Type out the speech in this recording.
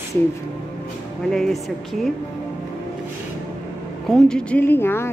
Olha esse aqui. Conde de Linhares.